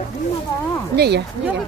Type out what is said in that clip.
Iya, iya.